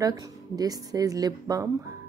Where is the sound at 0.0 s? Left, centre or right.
Right.